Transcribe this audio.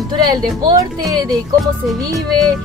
Cultura del deporte, de cómo se vive.